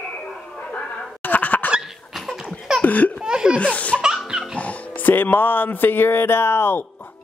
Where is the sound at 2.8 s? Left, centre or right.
Left.